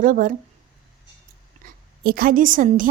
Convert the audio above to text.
बरोबर एखादी संधी.